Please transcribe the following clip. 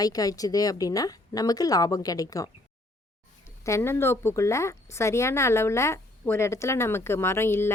காய்ச்சுது அப்படின்னா நமக்கு லாபம் கிடைக்கும். தென்னந்தோப்புக்குள்ளே சரியான அளவில் ஒரு இடத்துல நமக்கு மரம் இல்லை.